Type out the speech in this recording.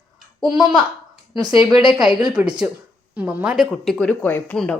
ഉമ്മമ്മ നുസൈബയുടെ കൈകൾ പിടിച്ചു. ഉമ്മമ്മാന്റെ കുട്ടിക്കൊരു കുഴപ്പമുണ്ടാവും.